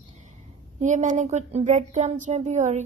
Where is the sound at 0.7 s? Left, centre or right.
Right.